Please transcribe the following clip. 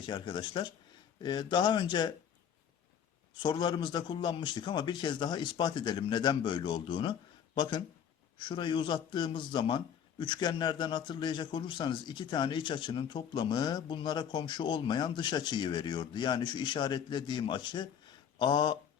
Arkadaşlar. Daha önce sorularımızda kullanmıştık ama bir kez daha ispat edelim neden böyle olduğunu. Bakın, şurayı uzattığımız zaman üçgenlerden hatırlayacak olursanız iki tane iç açının toplamı bunlara komşu olmayan dış açıyı veriyordu. Yani şu işaretlediğim açı A.